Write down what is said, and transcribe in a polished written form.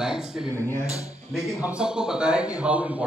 Blanks के लिए नहीं आएगा, लेकिन हम सबको पता है कि how important.